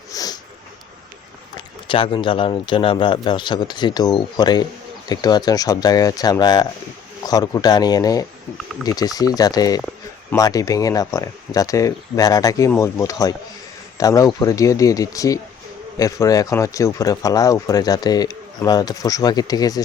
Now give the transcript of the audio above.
আগুন জ্বালানোর জন্য আমরা ব্যবস্থা করতেছি। তো উপরে দেখতে পাচ্ছেন সব জায়গায় হচ্ছে আমরা খড়কুটা আনিয়ে এনে দিতেছি যাতে মাটি ভেঙে না পড়ে, যাতে বেড়াটা কি মজবুত হয়। তা আমরা উপরে দিয়ে দিয়ে দিচ্ছি। এরপরে এখন হচ্ছে উপরে ফালা, উপরে যাতে আমরা যাতে পশু পাখির থেকে।